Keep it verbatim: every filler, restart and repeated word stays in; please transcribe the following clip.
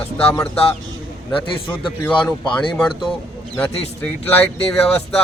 રસ્તા મળતા નથી, શુદ્ધ પીવાનું પાણી મળતું નથી, સ્ટ્રીટ લાઇટની વ્યવસ્થા.